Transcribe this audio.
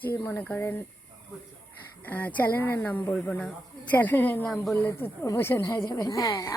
মনে করেন চ্যানেলের নাম বলবো না, চ্যানেলের নাম বললে তো প্রমোশন হয়ে যাবে। হ্যাঁ।